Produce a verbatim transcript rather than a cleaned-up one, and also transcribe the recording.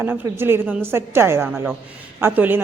കാരണം ഫ്രിഡ്ജിലിരുന്നൊന്ന് സെറ്റായതാണല്ലോ ആ തൊലി.